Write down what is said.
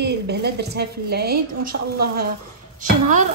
البهله درتها في العيد، وان شاء الله شي نهار.